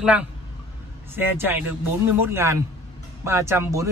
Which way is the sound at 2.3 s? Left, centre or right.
Centre.